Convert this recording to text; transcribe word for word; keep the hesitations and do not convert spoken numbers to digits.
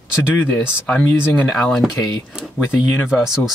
To do this, I'm using an Allen key with a universal